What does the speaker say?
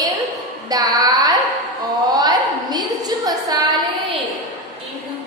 दाल और मिर्च मसाले।